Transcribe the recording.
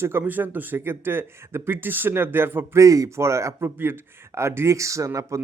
Commission. তো সেক্ষেত্রে the petitioner therefore pray for appropriate direction upon.